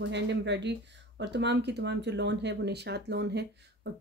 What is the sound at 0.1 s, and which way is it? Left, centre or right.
Speech, right.